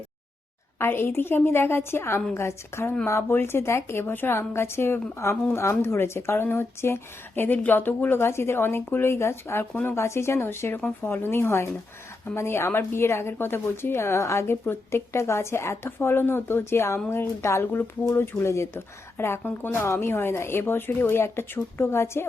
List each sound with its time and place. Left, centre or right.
0.8 s speech: left
14.4 s speech: left